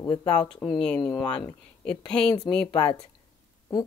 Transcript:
without umyeni wami. It pains me, but.